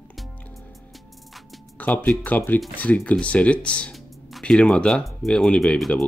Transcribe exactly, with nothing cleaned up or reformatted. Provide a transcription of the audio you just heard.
Kaprik kaprik trigliserit Prima'da ve Unibaby'de.